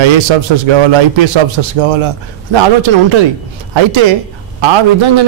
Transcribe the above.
IAS officers కావాలా, IPS officers కావాలా అనే ఆలోచన ఉంటుంది. అయితే ఆ విధంగా.